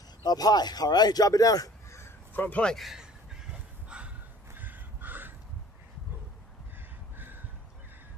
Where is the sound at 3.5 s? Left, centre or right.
Centre.